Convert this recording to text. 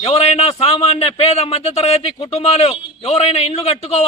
ఎవరైనా సామాన్య పేద మధ్యతరగతి కుటుంబాలు ఎవరైనా ఇండ్లు కట్టుకోవాలి.